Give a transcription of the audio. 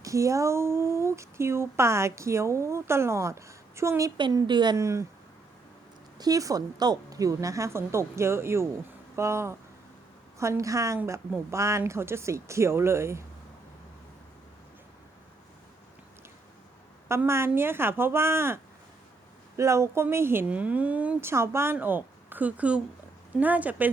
เขียว ทิวป่าเขียวตลอด ช่วงนี้เป็นเดือน ที่ฝนตกอยู่นะคะ ฝนตกเยอะอยู่ ก็ ค่อนข้างแบบหมู่บ้านเขาจะสีเขียวเลย ประมาณนี้ค่ะ เพราะว่า เราก็ไม่เห็น ชาวบ้านออก คือ น่าจะเป็น